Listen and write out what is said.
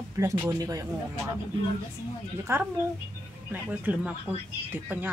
Blas nggone kaya ngono aku. Ya karepmu. Nek kowe gelem aku.